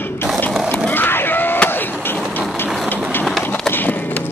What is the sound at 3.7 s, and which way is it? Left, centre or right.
Music, left.